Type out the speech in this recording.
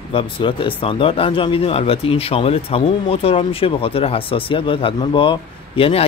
و به صورت استاندارد انجام می‌دیم. البته این شامل تمام موتورها می‌شه، به خاطر حساسیت باید حتما با یعنی.